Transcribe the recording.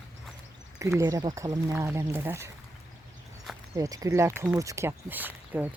Güllere bakalım ne alemdeler. Evet, güller tomurcuk yapmış. Gördüğünüz.